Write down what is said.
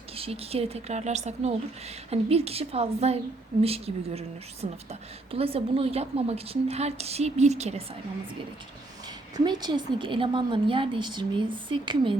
Kişiyi iki kere tekrarlarsak ne olur? Hani bir kişi fazlaymış gibi görünür sınıfta. Dolayısıyla bunu yapmamak için her kişiyi bir kere saymamız gerekir. Küme içerisindeki elemanların yer değiştirmesi kümenin